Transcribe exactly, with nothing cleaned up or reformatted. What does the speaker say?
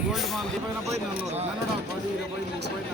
Gold mall పైన పోయి నన్నూరు, నన్నూట పది, ఇరవై, ముప్పై.